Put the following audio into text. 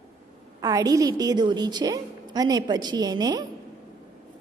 આડી લીટી દોરી છે અને પછી એને.